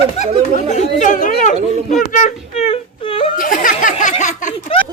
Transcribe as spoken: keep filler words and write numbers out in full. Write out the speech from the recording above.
Kalulong na. Kalulong na.